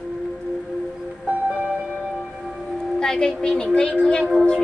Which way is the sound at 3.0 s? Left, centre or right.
Centre.